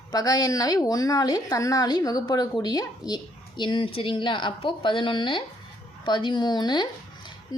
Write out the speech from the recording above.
பகா எண்ணாவே ஒன்றாலையும் தன்னாலையும் வகுப்படக்கூடிய எண், சரிங்களா? அப்போது 11, 13.